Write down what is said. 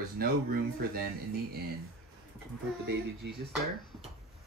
Was no room for them in the inn. Can we put the baby Jesus there?